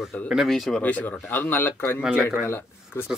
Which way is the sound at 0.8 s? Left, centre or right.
Left.